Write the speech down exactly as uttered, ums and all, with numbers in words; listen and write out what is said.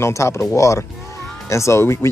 On top of the water. And so we, we